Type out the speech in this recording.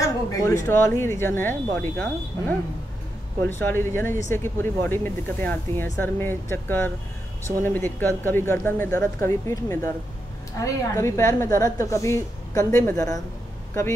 Cholesterol ही reason है body का, है ना। कोलेस्ट्रॉल ही रीजन है जिससे कि पूरी बॉडी में दिक्कतें आती हैं। सर में चक्कर, सोने में दिक्कत, कभी गर्दन में दर्द, कभी पीठ में दर्द, कभी पैर में दर्द, तो कभी कंधे में दर्द, कभी।